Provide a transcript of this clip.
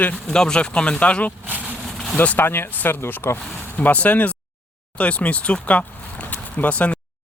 Dobrze w komentarzu, dostanie serduszko. Baseny to jest miejscówka. Baseny.